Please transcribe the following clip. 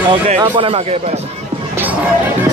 Ok. Voy a ponerme aquí, espérate.